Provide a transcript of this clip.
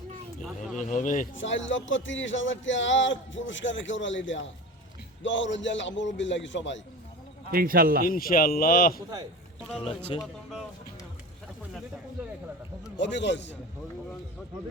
হবে হবে। 4,30,000 টাকা পুরস্কার কেউ দেয়া দহরঞ্জাল মুরব্বী লাগি সবাই। ইনশাল্লাহ। ইনশাআল্লাহ। হচ্ছে। হবিগঞ্জ।